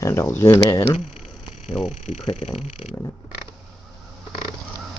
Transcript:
And I'll zoom in. It'll be cricketing for a minute.